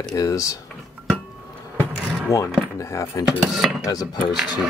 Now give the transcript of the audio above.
Is 1.5 inches as opposed to